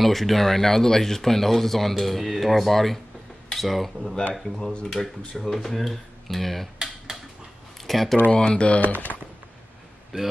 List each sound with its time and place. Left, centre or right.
0.0 s speech: centre
5.0 s speech: centre
7.8 s speech: centre
8.3 s speech: left
8.9 s speech: left
10.1 s speech: centre